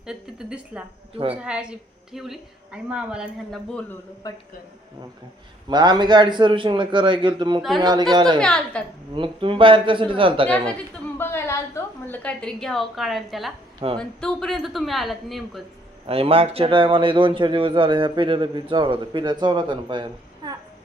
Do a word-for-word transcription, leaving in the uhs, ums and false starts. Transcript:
तर तिथं दिसला. ती उशी हाय अशी ठेवली आणि मामाला आणि ह्यांना बोलवलं पटकन. ओके. मग आम्ही गाडी सर्व्हिसिंगला करायला गेलो, मग तुम्ही आले की आले? नुकतंच तुम्ही आलतात. मग तुम्ही बाहेर कशासाठी चालता काय मग? त्यासाठी तुम्ही बघायला आलतो, म्हणलं काहीतरी घ्यावं काढायला त्याला. हा. पण तोपर्यंत तुम्ही आलात नेमकंच. आणि मागच्या टायमाला दोन चार दिवस झाले, ह्या पिल्याला बी चावला होता, पिल्या चावला होता ना पायाला. हा.